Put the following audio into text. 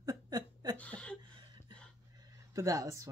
But that was